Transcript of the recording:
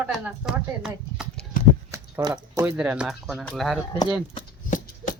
ચોટે નહીં. થોડાક પોઈદરા નાખવાના એટલે સારું થઈ જાય ને.